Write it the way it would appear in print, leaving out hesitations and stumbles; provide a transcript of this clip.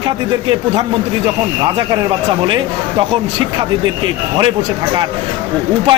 শিক্ষার্থীদেরকে প্রধানমন্ত্রী যখন রাজাকারের বাচ্চা বলে, তখন শিক্ষার্থীদেরকে ঘরে বসে থাকার উপায়।